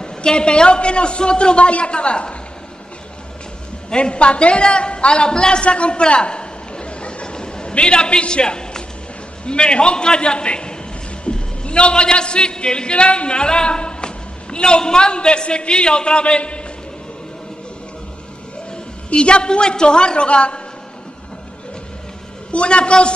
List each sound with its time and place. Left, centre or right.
0.0 s a man's voice: left
3.9 s a woman's voice: left
19.0 s a man's voice: left
22.5 s a man's voice: left